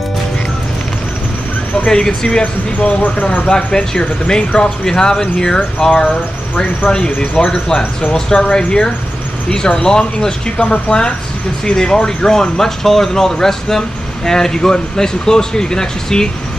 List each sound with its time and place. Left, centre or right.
1.9 s speech: centre
2.4 s speech: left
3.4 s speech: centre
6.0 s speech: left
7.4 s speech: centre